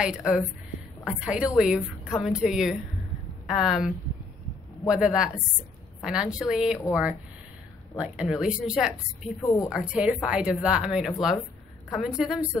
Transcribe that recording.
Of a tidal wave coming to you, whether that's financially or like in relationships. People are terrified of that amount of love coming to them, so